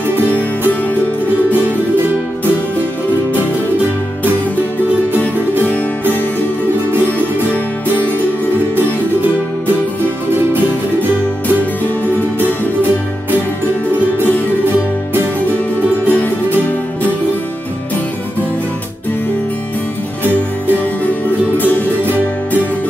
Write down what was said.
(no speech)